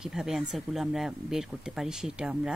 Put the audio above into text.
কিভাবে অ্যান্সারগুলো আমরা বের করতে পারি সেটা আমরা।